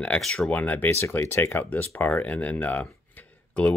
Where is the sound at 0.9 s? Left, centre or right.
Left.